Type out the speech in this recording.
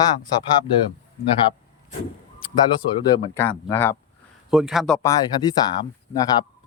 างสภาพเดิมนะครับ ได้รถสวยรถเดิมเหมือนกันนะครับ ส่วนคันต่อไปคันที่ 3 นะครับ